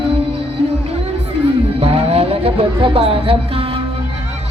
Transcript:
มาแล้วครับเดินเข้ามาครับ